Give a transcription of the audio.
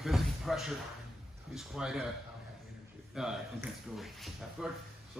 Physical pressure is quite intense. Go half guard. So.